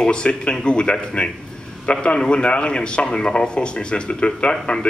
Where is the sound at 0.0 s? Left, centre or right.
Centre.